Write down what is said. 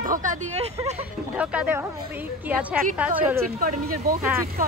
ধোকা দিয়ে ধোকা দেওয়া মুভি কি আছে একটা, চলুন। চিট করে নিজের বউকে চিট করে।